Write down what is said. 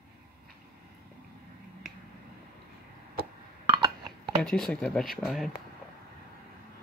Yeah, it tastes like that vegetable I had.